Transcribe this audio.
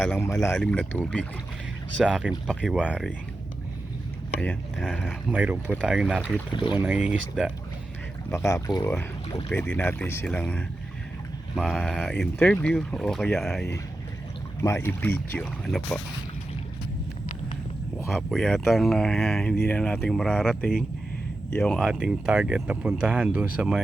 Lang malalim na tubig sa aking pakiwari. Ayan, mayroon po tayong nakita doon ng isda. Baka po pwede natin silang ma-interview o kaya ay ma-video. Ano po? Mukha po yatang hindi na natin mararating yung ating target na puntahan doon sa may